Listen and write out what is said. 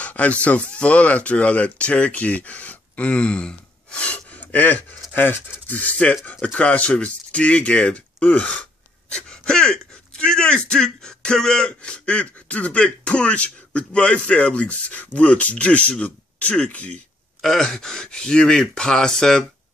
I'm so full after all that turkey. Mmm. And have to sit across from Miss Deegan. Ugh. Hey, you guys didn't come out into the back porch with my family's well traditional turkey. You mean possum?